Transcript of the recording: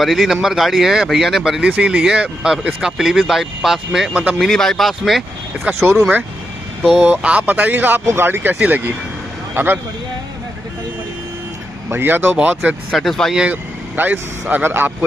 Bareilly number गाड़ी है, भैया ने बरेली से ही ली है। इसका पीलीभीत बाईपास में, मतलब मिनी बाईपास में इसका शोरूम है। तो आप बताइएगा आपको गाड़ी कैसी लगी। अगर भैया तो बहुत सेटिस्फाई है गाइस। अगर आपको।